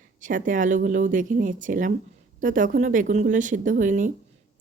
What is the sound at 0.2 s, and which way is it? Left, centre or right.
Speech, right.